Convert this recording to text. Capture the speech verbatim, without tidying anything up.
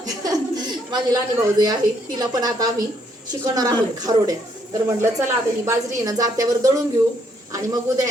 माझी लहानी भाऊजाई आहे, तिला पण आता आम्ही शिकवणार आहोत खारोड्या. तर म्हटलं चला, आता ही बाजरी आहे ना जात्यावर दळून घेऊ आणि मग उद्या.